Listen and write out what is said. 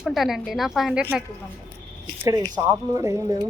ఉంటానండి, నా 500 నాకు ఇవ్వండి. ఇక్కడ షాపులు కూడా ఏం లేవు.